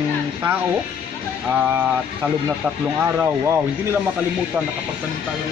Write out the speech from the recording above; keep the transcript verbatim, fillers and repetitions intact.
Tao. At sa loob na tatlong araw, wow, hindi nila makalimutan nakapagtanim tayo.